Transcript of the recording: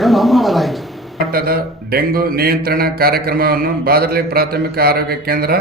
ಮಾಡಲಾಯಿತು. ಮಟ್ಟದ ಡೆಂಗು ನಿಯಂತ್ರಣ ಕಾರ್ಯಕ್ರಮವನ್ನು ಬಾದರ್ಲಿ ಪ್ರಾಥಮಿಕ ಆರೋಗ್ಯ ಕೇಂದ್ರ.